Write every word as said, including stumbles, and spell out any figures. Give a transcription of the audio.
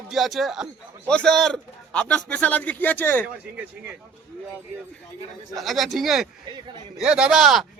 সবজি আছে। ও স্যার, আপনার স্পেশাল আজকে কি আছে? আচ্ছা, ঝিঙে। এ দাদা।